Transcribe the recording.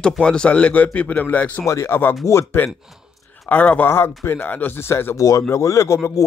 Up and just a Lego people them like somebody have a goat pen or have a hog pen and just decide, boy, I'm going to Lego my goat.